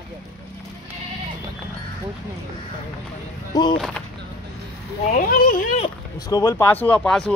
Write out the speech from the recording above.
उसको बोल पास हुआ, पास हुआ।